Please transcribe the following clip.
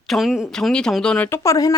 정리정돈을 똑바로 해놔.